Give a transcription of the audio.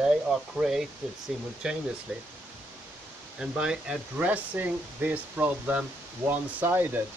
They are created simultaneously. And by addressing this problem one-sided,